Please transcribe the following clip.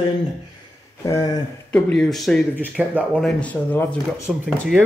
In WC, they've just kept that one in, so the lads have got something to use.